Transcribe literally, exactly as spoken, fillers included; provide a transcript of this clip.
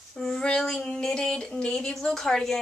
Really knitted navy blue cardigan.